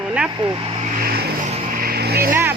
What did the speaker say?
น่าปลูก ปีหน้า